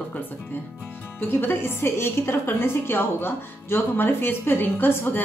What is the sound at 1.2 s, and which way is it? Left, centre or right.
A woman's voice, left.